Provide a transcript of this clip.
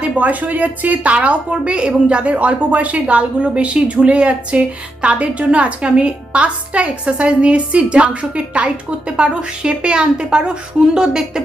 বয়স হয়ে যাচ্ছে তারাও করবে এবং যাদের অল্প বয়সে গালগুলো বেশি ঝুলে যাচ্ছে তাদের জন্য আজকে আমি 5টা এক্সারসাইজ নিয়ে এসেছি, যা মাংসকে টাইট করতে পারো, শেপে আনতে পারো, সুন্দর দেখতে।